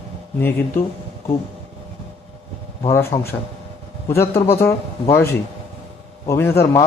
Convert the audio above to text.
নিয়ে কিন্তু খুব ভরা সংসার। 75 বছর বয়সী অভিনেতার মা।